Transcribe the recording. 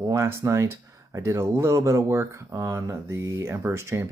Last night, I did a little bit of work on the Emperor's Champion.